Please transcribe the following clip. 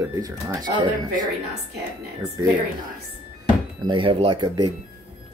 These are nice cabinets. Oh, they're very nice cabinets. They're big. Very nice. And they have like a big